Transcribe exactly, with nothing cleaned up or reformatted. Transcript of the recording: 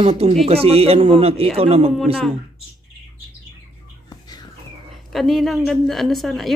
Matumbo kasi ano muna, ikaw na mag mismo. Kanina ang ganda, ano sana.